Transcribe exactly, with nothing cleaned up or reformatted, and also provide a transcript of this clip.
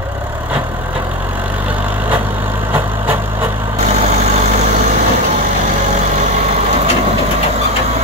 (no speech)